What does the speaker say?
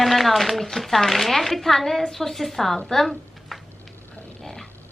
Hemen aldım iki tane. Bir tane sosis aldım. Böyle.